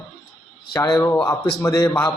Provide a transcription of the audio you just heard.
शाळे ऑफिसमध्ये.